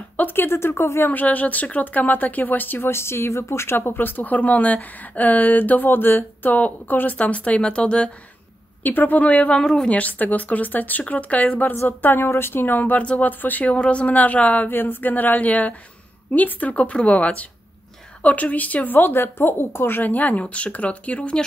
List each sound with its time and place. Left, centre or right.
0.2 s speech: left
1.1 s speech: left
8.8 s speech: left
9.6 s speech: centre
9.8 s speech: left
12.0 s speech: left
14.7 s speech: left; by 21.5 s centre